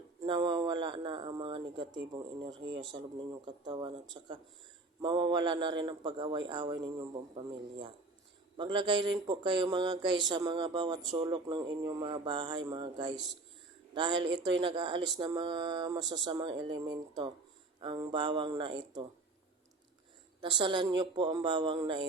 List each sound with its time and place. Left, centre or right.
0.2 s speech: centre
8.5 s speech: centre
20.4 s speech: centre